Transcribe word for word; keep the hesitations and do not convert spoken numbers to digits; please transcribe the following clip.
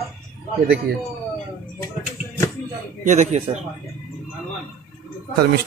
ये देखिए, ये देखिए सर। सर।